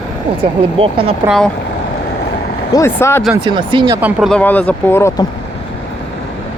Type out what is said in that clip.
Оце Глибока направо. Колись саджанці, насіння там продавали за поворотом.